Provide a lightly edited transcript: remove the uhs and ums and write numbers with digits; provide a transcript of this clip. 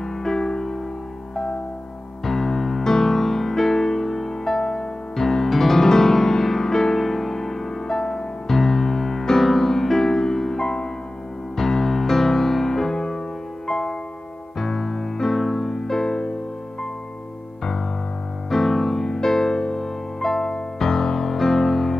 (no speech)